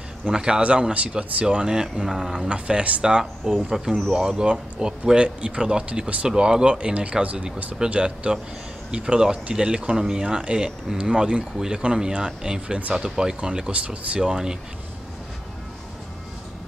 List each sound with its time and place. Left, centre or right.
0.3 s speech: centre
0.9 s speech: right
1.4 s speech: right
2.0 s speech: centre
2.4 s speech: right
3.4 s speech: centre
13.7 s speech: right
14.2 s speech: centre